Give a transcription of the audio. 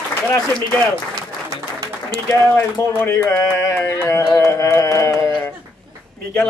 Gràcies, Miquel. Miquel és molt bonic. Miquel.